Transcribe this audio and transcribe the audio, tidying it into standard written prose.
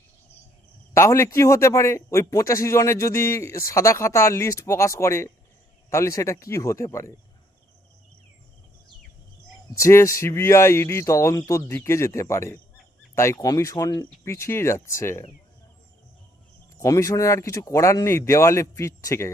তাহলে কি হতে পারে? ওই 85 জনের যদি সাদা খাতার লিস্ট প্রকাশ করে, তাহলে সেটা কি হতে পারে? যে সিবিআই ইডি তদন্তর দিকে যেতে পারে। তাই কমিশন পিছিয়ে যাচ্ছে। কমিশনের আর কিছু করার নেই, দেওয়ালে পিঠ থেকে।